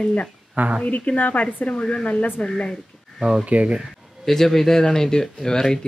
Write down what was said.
ഇരിക്കുന്ന ആ പരിസരം മുഴുവൻ നല്ല സ്മെല്ലായിരിക്കും. ഓക്കെ ഓക്കെ ചേച്ചി, അപ്പോൾ ഇതേതാണ് ഇതിന്റെ വെറൈറ്റി?